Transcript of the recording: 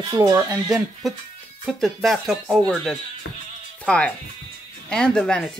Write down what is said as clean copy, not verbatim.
Floor and then put the bathtub over the tile and the vanity.